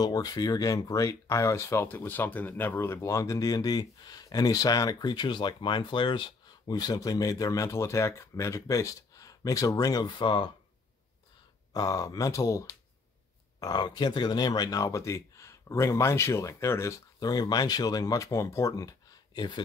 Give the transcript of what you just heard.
It works for your game, great. I always felt it was something that never really belonged in D&D. Any psionic creatures like Mindflayers, we've simply made their mental attack magic-based. Makes a ring of mental, I can't think of the name right now, but the ring of mind shielding. There it is. The ring of mind shielding, much more important if